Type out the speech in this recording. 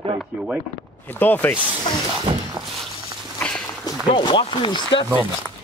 Face, you awake? Hey, Dogface. Bro, watch where you're stepping.